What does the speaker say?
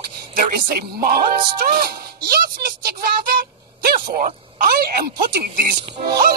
There is a monster? Yes, Mr. Grover. Therefore, I am putting these